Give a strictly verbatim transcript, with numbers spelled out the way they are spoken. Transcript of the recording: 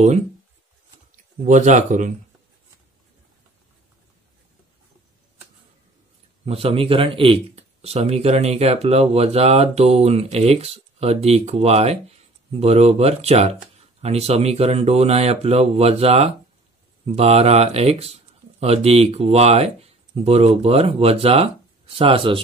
दोन वजा करून. मग समीकरण एक, समीकरण एक आहे आपलं वजा दोन एक्स अधिक वाय बरोबर चार आणि समीकरण दोन आहे आपलं वजा बारा एक्स अधिक वाय बरोबर वजा सहासष्ट.